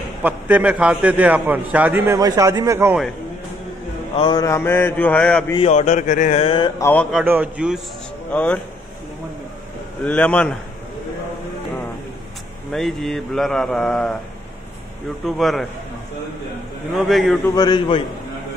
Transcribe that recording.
पत्ते में खाते थे अपन शादी में, मैं शादी में खाऊं है। और हमें जो है अभी ऑर्डर करे हैं अवाकाडो जूस और लेमन। हाँ, नहीं जी, ब्लर आ रहा है। यूट्यूबर है, इनो भी एक यूट्यूबर है भाई।